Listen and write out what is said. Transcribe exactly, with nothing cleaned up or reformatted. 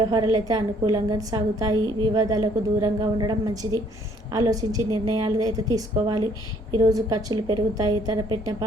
వ్యవహారాలు అయితే అనుకూలంగా సాగుతాయి. వివాదాలకు దూరంగా ఉండడం మంచిది. ఆలోచించి నిర్ణయాలు అయితే తీసుకోవాలి. ఈరోజు ఖర్చులు పెరుగుతాయి. తలపెట్టిన.